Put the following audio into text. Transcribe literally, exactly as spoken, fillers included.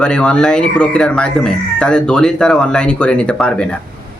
এবার এই অনলাইন প্রক্রিয়ার মাধ্যমে তাদের দলিল তারা অনলাইনে করে নিতে পারবে না।